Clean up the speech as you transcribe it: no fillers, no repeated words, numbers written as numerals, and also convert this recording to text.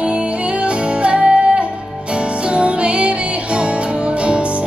You fly, so baby, hold on.